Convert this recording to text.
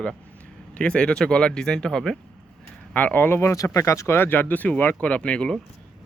ঠিক আছে, এটা হচ্ছে গলার ডিজাইনটা হবে। আর অল ওভার হচ্ছে আপনার কাজ করা, জারদোসি ওয়ার্ক করা আপনি এগুলো।